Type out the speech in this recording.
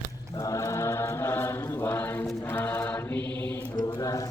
Ahaṃ vandāmi dūrato,